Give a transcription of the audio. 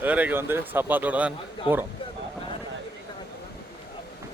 ஏறைக்கு வந்து சப்பாத்தோட தான் போகிறோம்.